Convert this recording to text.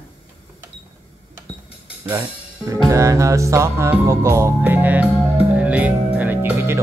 Đấy, ha, short ha, vocal hay ha, clean. Đây là những cái chế độ.